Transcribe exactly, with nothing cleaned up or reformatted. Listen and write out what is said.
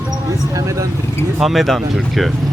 Biz Hemedan Türk'üyüz. Hamedan Türk'ü.